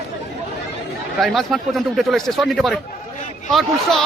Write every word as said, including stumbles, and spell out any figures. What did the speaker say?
প্রায় মাঝ মাঠ পর্যন্ত উঠে চলে এসেছে, শট নিতে পারে, পাওয়ারফুল শট।